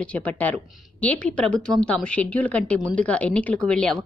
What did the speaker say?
చేపట్టారు. ఏపీ ప్రభుత్వం తాము షెడ్యూల్ కంటే ముందుగా ఎన్నికలకు వెళ్లే